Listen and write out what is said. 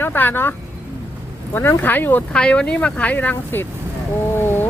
เนาะตาเนาะ วันนั้นขายอยู่ไทยวันนี้มาขายอยู่รังสิตโอ้